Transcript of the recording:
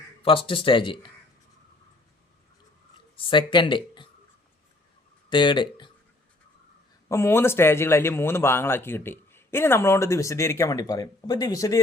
First stage, second, third. അപ്പോൾ മൂന്ന് സ്റ്റേജുകൾ അല്ലെങ്കിൽ മൂന്ന് ഭാഗങ്ങളാക്കി കിട്ടി. ഇനി നമ്മളോട് ഇത് വിശദീകരിക്കാൻ വേണ്ടി പറയും. അപ്പോൾ ഇത്.